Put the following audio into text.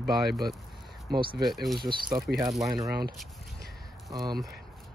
Buy, but most of it was just stuff we had lying around.